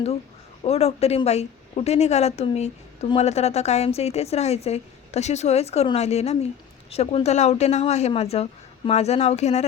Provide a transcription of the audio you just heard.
ओ डॉक्टरीणबाई, कुठे निघालात तुम्ही? तुम्हाला तर आता कायमचे इथेच राहायचंय. तशी सोयच करून आली आहे ना मी. शकुंतला आवटे नाव आहे माझं. माझं नाव घेणाऱ्या.